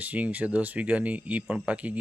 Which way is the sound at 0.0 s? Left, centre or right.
Right.